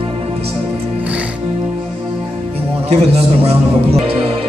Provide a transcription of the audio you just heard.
Give another round of applause.